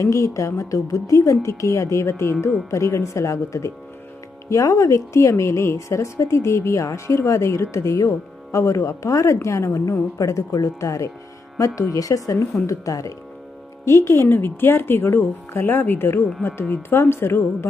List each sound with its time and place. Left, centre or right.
0.0 s speech: left
4.4 s speech: left
13.8 s speech: left